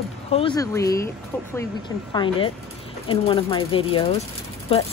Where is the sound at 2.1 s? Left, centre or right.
Centre.